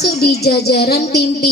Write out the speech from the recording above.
Di jajaran pimpinan.